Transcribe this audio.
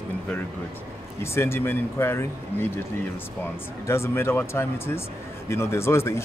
Been very good. You send him an inquiry, immediately he responds. It doesn't matter what time it is. You know, there's always the issue.